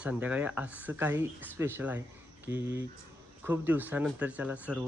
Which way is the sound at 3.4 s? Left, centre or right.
Centre.